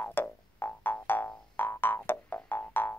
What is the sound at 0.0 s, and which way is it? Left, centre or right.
Music, left.